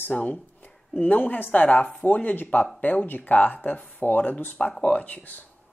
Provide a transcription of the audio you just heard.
Não restará folha de papel de carta fora dos pacotes.